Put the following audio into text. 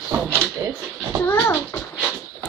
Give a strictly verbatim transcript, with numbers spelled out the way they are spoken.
Să o montez.